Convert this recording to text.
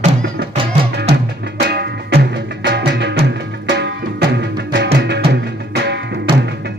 (no speech)